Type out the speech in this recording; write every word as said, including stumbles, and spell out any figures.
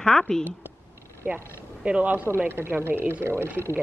Happy. Yes. It'll also make her jumping easier when she can get